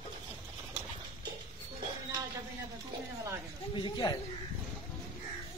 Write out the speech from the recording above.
ये क्या है?